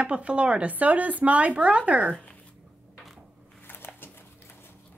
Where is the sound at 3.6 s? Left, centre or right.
Left.